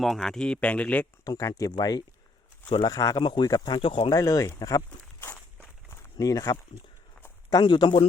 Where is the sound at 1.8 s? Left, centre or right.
Left.